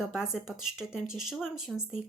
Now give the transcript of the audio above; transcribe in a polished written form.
Do bazy pod szczytem cieszyłam się z tej